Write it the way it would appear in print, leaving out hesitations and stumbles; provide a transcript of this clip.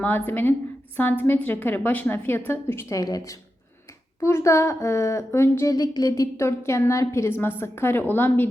Malzemenin santimetre kare başına fiyatı 3 TL'dir. Burada öncelikle dikdörtgenler prizması kare olan bir